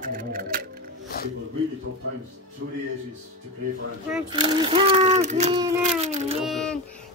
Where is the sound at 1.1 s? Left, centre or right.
Left.